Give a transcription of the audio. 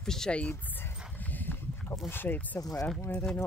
For shades. Got my shades somewhere. Why are they not?